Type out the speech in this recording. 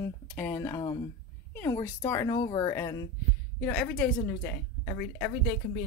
And, you know, we're starting over, and, you know, every day is a new day. Every day can be